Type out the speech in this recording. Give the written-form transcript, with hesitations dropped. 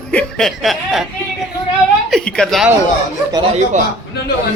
ఇక్కడ రావు, ఇక్కడ అయిపో.